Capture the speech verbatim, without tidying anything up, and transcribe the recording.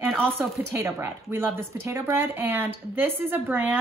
And also potato bread. We love this potato bread. And this is a brand.